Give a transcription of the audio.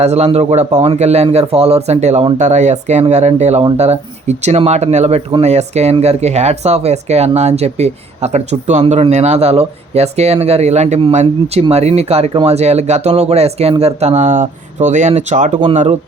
ప్రజలందరూ కూడా పవన్ కళ్యాణ్ గారు ఫాలోవర్స్ అంటే ఇలా ఉంటారా, ఎస్కేఎన్ గారు అంటే ఇలా ఉంటారా, ఇచ్చిన మాట నిలబెట్టుకున్న ఎస్కేఎన్ గారికి hats off SK అన్న అని చెప్పి అక్కడ చుట్టూ అందరూ నినాదాలు. ఎస్కేఎన్ గారు ఇలాంటి మంచి మరిన్ని కార్యక్రమాలు చేయాలి. గతంలో కూడా ఎస్కేఎన్ గారు తన హృదయాన్ని చాటుకున్నారు.